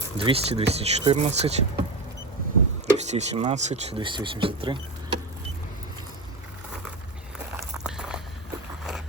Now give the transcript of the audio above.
200, 214, 218, 283.